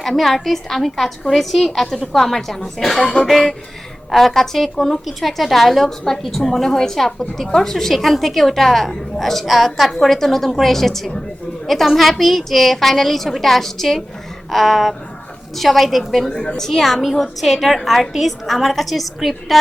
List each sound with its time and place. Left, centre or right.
0.0 s a woman's voice: centre
16.3 s a woman's voice: left
16.6 s a woman's voice: centre